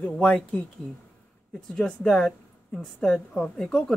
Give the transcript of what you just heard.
Waikiki. It's just that instead of a coconut,